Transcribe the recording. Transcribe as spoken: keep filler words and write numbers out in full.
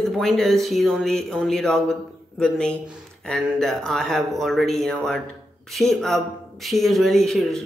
The point is, she's only only a dog with with me, and uh, I have already, you know what, she uh, she is really she is.